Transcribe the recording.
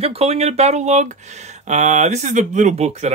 I'm calling it a Battlelog. This is the little book that